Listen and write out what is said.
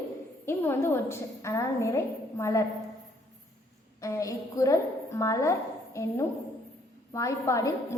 இம் வந்து ஒற்று, அதனால் நிறை மலர். இக்குறள் மலர் என்னும் வாய்ப்பாடில்.